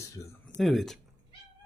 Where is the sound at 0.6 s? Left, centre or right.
Centre.